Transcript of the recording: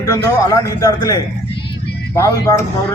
ఉంటుందో అలాంటి విద్యార్థులే భావి భారత పౌరులు.